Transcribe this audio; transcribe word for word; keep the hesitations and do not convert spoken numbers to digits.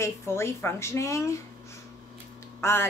A fully functioning uh,